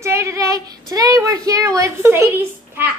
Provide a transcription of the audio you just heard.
Day today. Today we're here with Sadie's cat.